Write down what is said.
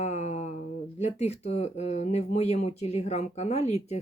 Для тих, хто не в моєму телеграм-каналі, тих,